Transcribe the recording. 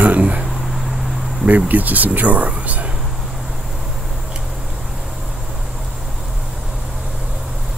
Hunting. Maybe get you some chorros.